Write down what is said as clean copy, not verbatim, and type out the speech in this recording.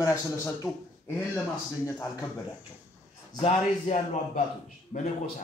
ስለሰጡ ይሄን ለማስገኘት አልከበዳቸው። ዛሬ እዚህ ያሉ አባቶች መነኮሳት።